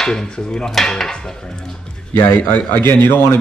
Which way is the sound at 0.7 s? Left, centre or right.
Centre.